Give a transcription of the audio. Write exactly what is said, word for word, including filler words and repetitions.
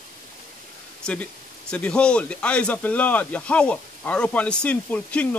Say, be, say, behold, the eyes of the Lord, Yahweh, are upon the sinful kingdom.